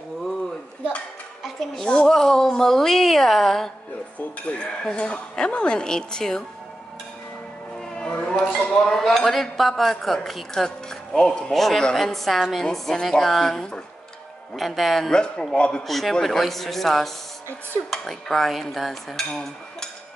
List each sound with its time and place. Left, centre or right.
1.9 s speech: centre
4.4 s speech: left
7.9 s a sound: left
8.3 s a man's voice: centre
11.5 s a man's voice: centre
15.1 s speech: centre
15.9 s a man's voice: centre